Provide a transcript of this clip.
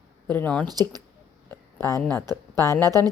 ഒരു non stick പാനിനകത്താണ്.